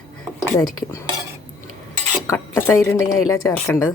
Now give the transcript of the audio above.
ഇതായിരിക്കും. കട്ട തൈരുണ്ടെങ്കിൽ അതിലാണ് ചേർക്കേണ്ടത്.